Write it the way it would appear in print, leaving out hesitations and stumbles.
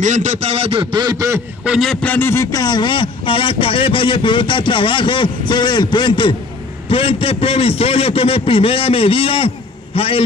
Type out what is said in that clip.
Táva Jopóipe oñeplanifica hag̃ua araka'épa oñepyrũta trabajo sobre el puente. Puente provisorio como primera medida ha el.